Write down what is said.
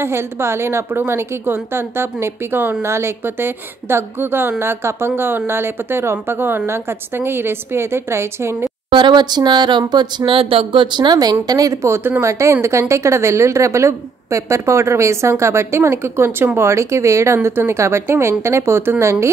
Health బాగాలేనప్పుడు మనకి గొంతు అంతా నొప్పిగా ఉన్నా, లేకపోతే దగ్గుగా ఉన్నా, కఫంగా ఉన్నా, లేకపోతే రొంపగా ఉన్నా ఖచ్చితంగా ఈ రెసిపీ అయితే ట్రై చేయండి. జ్వరం వచ్చినా, రొంప వచ్చినా, దగ్గు వచ్చినా వెంటనే ఇది పోతుందన్నమాట. ఎందుకంటే ఇక్కడ వెల్లుల్లి రెబ్బలు, పెప్పర్ పౌడర్ వేసాం కాబట్టి మనకి కొంచెం బాడీకి వేడి అందుతుంది కాబట్టి వెంటనే పోతుందండి.